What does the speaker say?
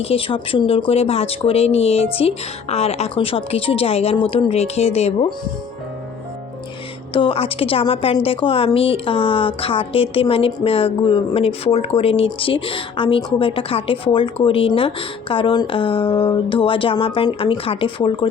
সব সুন্দর করে ভাঁজ করে নিয়েছি, আর এখন সব কিছু জায়গার মতন রেখে দেব। তো আজকে জামা প্যান্ট দেখো আমি খাটেতে মানে মানে ফোল্ড করে নিচ্ছি। আমি খুব একটা খাটে ফোল্ড করি না, কারণ ধোয়া জামা প্যান্ট আমি খাটে ফোল্ড।